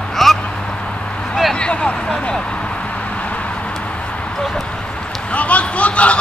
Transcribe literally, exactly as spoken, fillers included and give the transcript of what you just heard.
Yap. Ya bak sol tarafa.